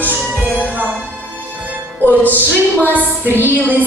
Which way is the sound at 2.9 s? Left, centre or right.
Right.